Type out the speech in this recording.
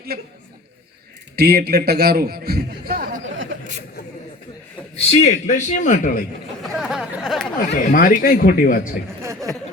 T એટલે ટગારું, C એટલે સીમા ટળી. મારી કઈ ખોટી વાત છે?